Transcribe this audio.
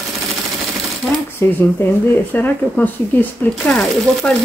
Será que vocês entenderam? Será que eu consegui explicar? Eu vou fazer.